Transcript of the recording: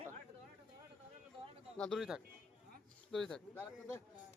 না, দূরেই থাক, দূরেই থাক।